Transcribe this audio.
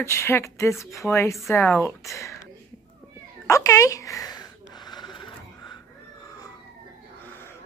Check this place out. Okay.